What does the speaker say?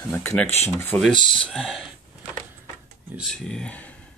And the connection for this is here.